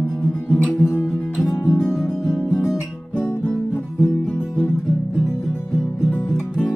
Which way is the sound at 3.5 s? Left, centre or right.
Left.